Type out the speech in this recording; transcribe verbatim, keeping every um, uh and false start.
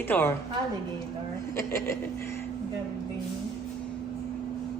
Alligator. Alligator. Galing.